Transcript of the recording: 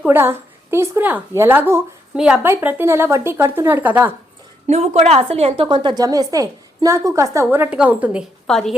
కూడా తీసుకురా. ఎలాగూ మీ అబ్బాయి ప్రతి నెల వడ్డీ కడుతున్నాడు కదా, నువ్వు కూడా అసలు ఎంతో కొంత జమేస్తే నాకు కాస్త ఊరట్టుగా ఉంటుంది.